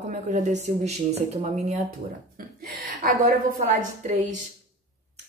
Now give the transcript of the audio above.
Como é que eu já desci o bichinho? Esse aqui é uma miniatura. Agora eu vou falar de três.